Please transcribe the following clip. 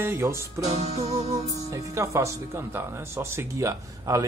Aos prantos. Aí fica fácil de cantar, né? Só seguir a